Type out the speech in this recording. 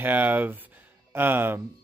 Have